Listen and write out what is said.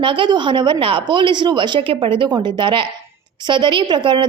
ನಗದು ಹಣವನ್ನ ಪೊಲೀಸರು ವಶಕ್ಕೆ ಪಡೆದುಕೊಂಡಿದ್ದಾರೆ. ಸದರಿ ಪ್ರಕರಣದ.